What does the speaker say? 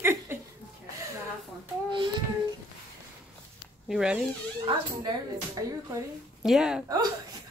You ready? I'm nervous. Are you recording? Yeah. Oh.